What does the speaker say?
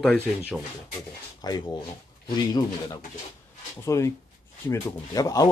待制にしよう思って、ここ、開放の。フリールームじゃなくて。それに決めとこう思って。やっぱ合う。